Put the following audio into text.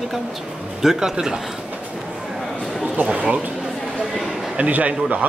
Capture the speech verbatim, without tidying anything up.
Kant de kathedraal. Nogal groot. En die zijn door de